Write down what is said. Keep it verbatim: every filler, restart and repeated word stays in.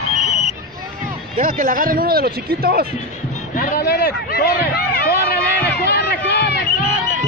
Deja que la agarren uno de los chiquitos. Agarra, Lere, corre, corre, Lere, corre, corre, corre.